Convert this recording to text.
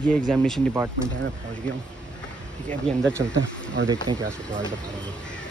ये examination department है, मैं पहुँच गया हूँ। ठीक है, अभी अंदर चलते हैं और देखते हैं क्या सूरत बता रहे हैं।